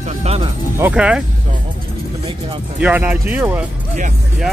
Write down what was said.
Santana. Okay. So hopefully we can make it out there. You're on IG or what? Yeah. Yeah.